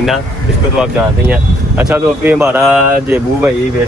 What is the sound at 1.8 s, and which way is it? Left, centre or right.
Speech, centre.